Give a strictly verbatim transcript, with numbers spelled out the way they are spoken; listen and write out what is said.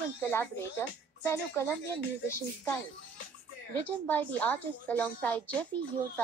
Collaborator, fellow Colombian musician Sky. Written by the artists alongside Jeffy Huerta.